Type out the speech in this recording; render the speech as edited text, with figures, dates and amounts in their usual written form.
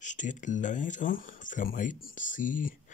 Steht leider, vermeiden Sie.